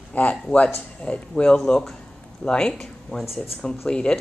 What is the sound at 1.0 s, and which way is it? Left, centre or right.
Speech, left.